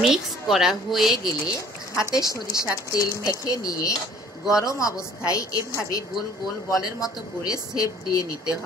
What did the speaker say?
Mix করা হয়ে গেলে হাতে সরিষার তেল মেখে নিয়ে গরম অবস্থায় এভাবে গোল গোল বলের মতো করে শেপ দিয়ে নিতে হবে।